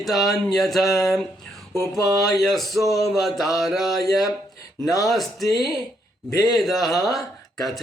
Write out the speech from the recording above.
ಅನ್ಯಥಾ ಉಪಾಯಸ್ಸೋವತಾರಾಯ ನಾಸ್ತಿ ಭೇದಃ.